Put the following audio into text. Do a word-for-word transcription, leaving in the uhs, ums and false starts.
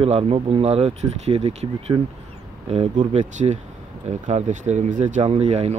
Mı? Bunları Türkiye'deki bütün e, gurbetçi e, kardeşlerimize canlı yayın.